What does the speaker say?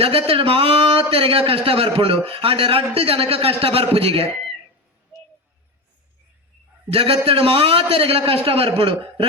ಜಗತ್ತಿನ ಮಾತೆರೆಗಳ ಕಷ್ಟ ಬರ್ಪುಂಡು, ಆಂಡ ರಡ್ಡು ಜನಕ ಕಷ್ಟ ಬರ್ಪುಜಿಗೆ. ಜಗತ್ತಿನ ಮಾತೆರೆಗಳ ಕಷ್ಟ ಬರ್ಪುಂಡು.